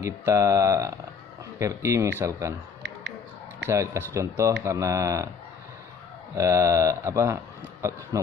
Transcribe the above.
Gita RI misalkan. Saya kasih contoh karena apa.